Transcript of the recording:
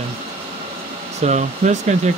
So this is going to take